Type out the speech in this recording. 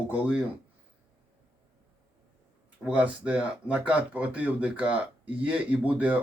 Коли, власне, накат противника є і буде.